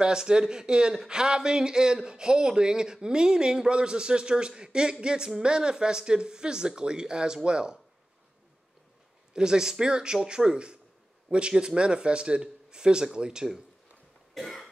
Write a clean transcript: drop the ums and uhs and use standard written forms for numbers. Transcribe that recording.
Manifested in having and holding, meaning, brothers and sisters, it gets manifested physically as well. It is a spiritual truth which gets manifested physically too.